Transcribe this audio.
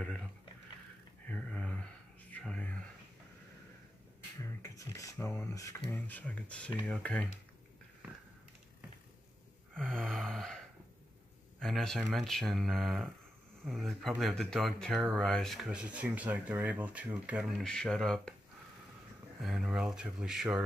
It up here. Let's try and here, get some snow on the screen so I could see. Okay. And as I mentioned, they probably have the dog terrorized because it seems like they're able to get him to shut up in a relatively short